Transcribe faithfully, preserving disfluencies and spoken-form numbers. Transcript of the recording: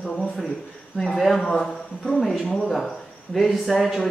Algum frio. No inverno, ó, para o mesmo lugar. Em vez de sete, oito.